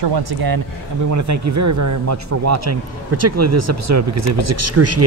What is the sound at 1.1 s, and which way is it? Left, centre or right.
Speech, right.